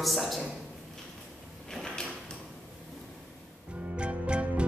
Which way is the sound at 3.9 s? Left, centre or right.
Right.